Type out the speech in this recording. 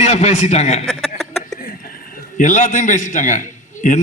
பேசிட்டாங்க, எல்லாத்தையும் பேசிட்டாங்க. என்ன?